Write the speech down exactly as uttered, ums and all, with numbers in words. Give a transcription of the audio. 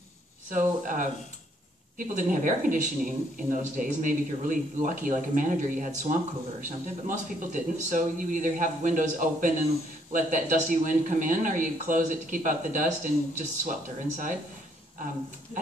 So uh, people didn't have air conditioning in those days. Maybe if you're really lucky, like a manager, you had swamp cooler or something, but most people didn't. So you either have windows open and let that dusty wind come in, or you close it to keep out the dust and just swelter inside. Um, I